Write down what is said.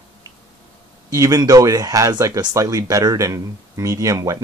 Even though it has like a slightly better than medium wetness.